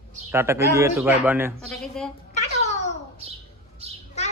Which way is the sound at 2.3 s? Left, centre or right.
Centre.